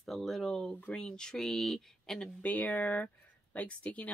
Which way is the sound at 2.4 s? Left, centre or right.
Left.